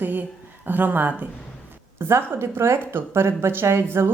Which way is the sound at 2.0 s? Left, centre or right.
Right.